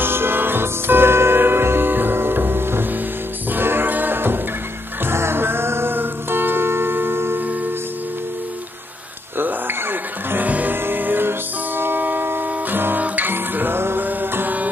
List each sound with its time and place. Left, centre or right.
0.0 s music: right
5.0 s music: right
9.4 s music: right
10.4 s music: right